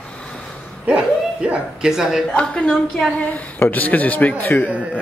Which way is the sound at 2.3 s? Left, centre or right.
Centre.